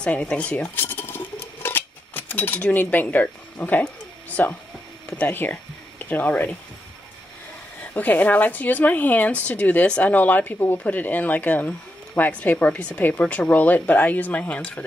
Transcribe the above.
Say anything to you. But you do need bank dirt, okay? So, put that here. Get it all ready. Okay, and I like to use my hands to do this. I know a lot of people will put it in like a wax paper or a piece of paper to roll it, but I use my hands for this.